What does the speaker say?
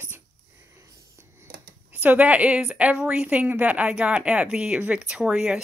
So that is everything that I got at the Victoria